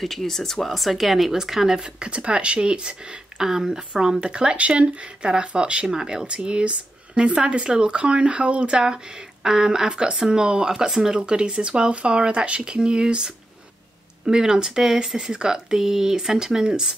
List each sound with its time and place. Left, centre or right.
0.0 s speech: centre
1.3 s speech: centre
1.8 s speech: right
3.3 s speech: centre
4.2 s speech: right
8.7 s speech: right